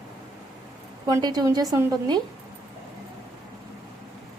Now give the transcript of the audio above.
22 inches ఉంటుంది.